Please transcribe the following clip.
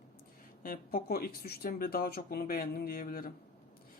Yani Poco X3'ten bile daha çok bunu beğendim diyebilirim.